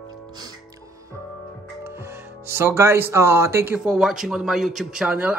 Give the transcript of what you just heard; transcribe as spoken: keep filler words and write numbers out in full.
So guys, uh, thank you for watching on my YouTube channel.